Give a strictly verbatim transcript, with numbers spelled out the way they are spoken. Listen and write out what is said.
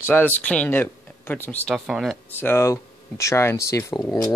So I just cleaned it, put some stuff on it, so try and see if it will work.